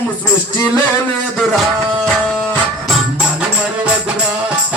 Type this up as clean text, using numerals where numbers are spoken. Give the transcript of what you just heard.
సృష్టిలో లేదురా. అమ్మని మరువకురా.